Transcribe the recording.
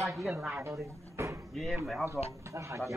几个人来到的？也没好装。